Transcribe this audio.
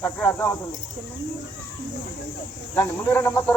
చక్కగా అర్థమవుతుంది. దాన్ని ముందు రండి అమ్మ.